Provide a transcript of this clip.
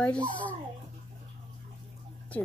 I just do.